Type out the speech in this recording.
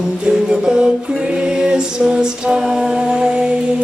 Something about Christmas time.